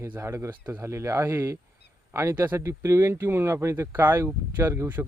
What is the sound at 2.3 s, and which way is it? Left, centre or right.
Speech, right.